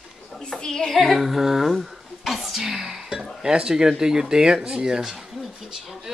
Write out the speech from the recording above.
You see her? Uh-huh. Esther. Esther, you going to do your dance? Yeah. Let me get you.